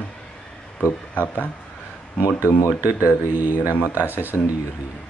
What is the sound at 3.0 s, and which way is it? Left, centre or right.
Speech, right.